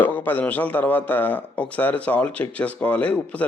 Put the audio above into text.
ఒక 10 నిమిషాల తర్వాత ఒకసారి సాల్ట్ చెక్ చేసుకోవాలి. ఉప్పు.